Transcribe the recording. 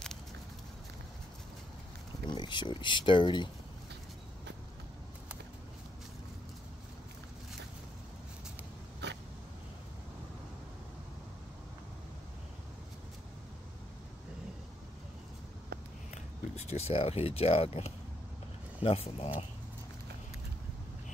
Make sure he's sturdy. We was just out here jogging. Not for long.